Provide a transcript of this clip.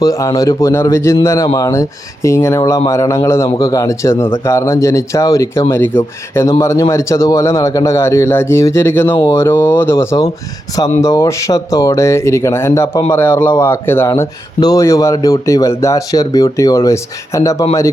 ആണ്, ഒരു പുനർവിചിന്തനമാണ് ഇങ്ങനെയുള്ള മരണങ്ങൾ നമുക്ക് കാണിച്ചു തന്നത്. കാരണം ജനിച്ചാൽ ഒരിക്കൽ മരിക്കും എന്നും പറഞ്ഞ് മരിച്ചതുപോലെ നടക്കേണ്ട കാര്യമില്ല. ജീവിച്ചിരിക്കുന്ന ഓരോ ദിവസവും സന്തോഷത്തോടെ ഇരിക്കണം. എന്റെ അപ്പം പറയാറുള്ള വാക്കിതാണ്, "Do your duty well, that's your beauty always." എന്റെ അപ്പം.